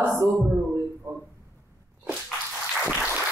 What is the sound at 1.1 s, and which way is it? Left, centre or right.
Speech, right.